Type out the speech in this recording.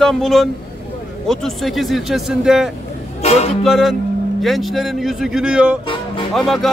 İstanbul'un 38 ilçesinde çocukların, gençlerin yüzü gülüyor ama.